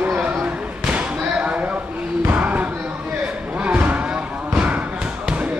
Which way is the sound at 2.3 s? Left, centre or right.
Right.